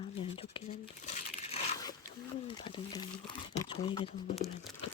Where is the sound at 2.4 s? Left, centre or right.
Centre.